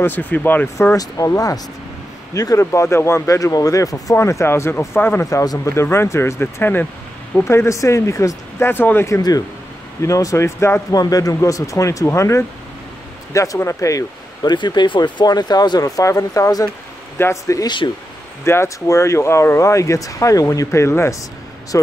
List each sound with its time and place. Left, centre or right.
0.0 s speech: left
0.9 s speech: left
5.2 s speech: left
5.8 s speech: left
7.4 s speech: left
9.1 s speech: left
10.9 s speech: left
14.4 s speech: left
15.8 s speech: left
17.6 s speech: left
18.4 s speech: left